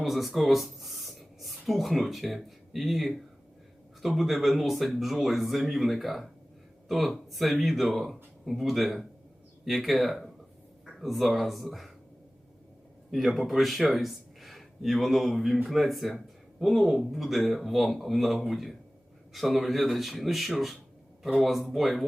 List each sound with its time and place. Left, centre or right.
0.0 s speech: centre
13.1 s speech: centre